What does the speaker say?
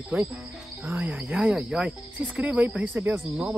Hein? Ai, ai, ai, ai, ai. Se inscreva aí para receber as novas.